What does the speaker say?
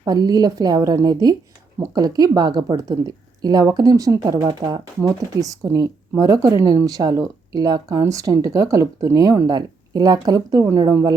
పల్లీల ఫ్లేవర్ అనేది ముక్కలకి బాగా పడుతుంది. ఇలా ఒక నిమిషం తర్వాత మూత తీసుకుని మరొక 2 నిమిషాలు ఇలా కాన్స్టెంట్గా కలుపుతూనే ఉండాలి. ఇలా కలుపుతూ ఉండడం వల్ల.